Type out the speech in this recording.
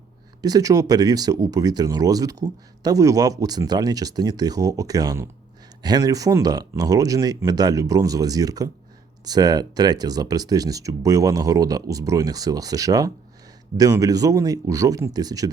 Після чого перевівся у повітряну розвідку та воював у центральній частині Тихого океану. Генрі Фонда нагороджений медаллю «Бронзова зірка», це третя за престижністю бойова нагорода у Збройних силах США, демобілізований у жовтні.